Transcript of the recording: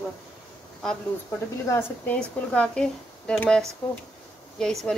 आप loose powder भी लगा सकते हैं इसको लगा के, डर्माक्स को, या इस वाले।